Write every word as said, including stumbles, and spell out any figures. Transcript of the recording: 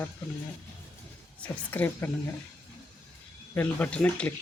பண்ணுங்கள், சப்ஸ்கிரைப் பண்ணுங்கள், பெல் பட்டனை கிளிக்.